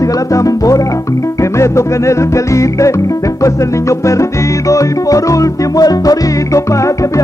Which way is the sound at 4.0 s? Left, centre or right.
Left.